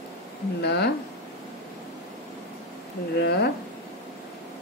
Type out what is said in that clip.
न, र।